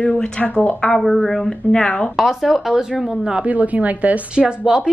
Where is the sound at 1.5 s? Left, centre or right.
Left.